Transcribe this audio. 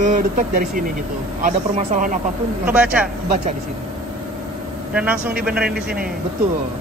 Detek dari sini gitu. Ada permasalahan apapun kebaca di sini. Dan langsung dibenerin di sini. Betul.